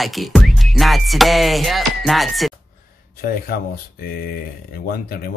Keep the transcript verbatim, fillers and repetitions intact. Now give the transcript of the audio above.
Like it. Not today, not today. Ya dejamos eh, el guante en remojo.